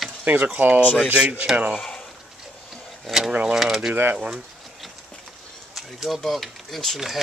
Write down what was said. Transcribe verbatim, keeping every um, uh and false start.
Things are called a J channel. And we're gonna learn how to do that one. You go about an inch and a half.